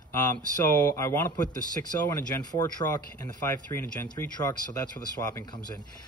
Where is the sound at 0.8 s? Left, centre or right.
Centre.